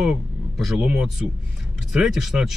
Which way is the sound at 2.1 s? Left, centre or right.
Centre.